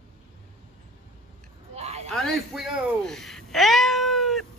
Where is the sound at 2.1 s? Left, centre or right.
Centre.